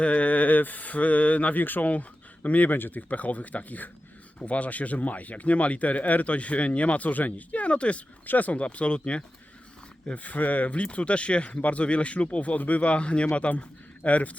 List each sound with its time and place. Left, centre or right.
0.0 s speech: left